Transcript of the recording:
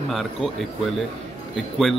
Marco e quelle.